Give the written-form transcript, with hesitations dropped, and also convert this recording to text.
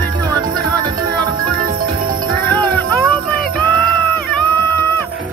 Doing 300, 300, please. 300. Oh my God! Ah!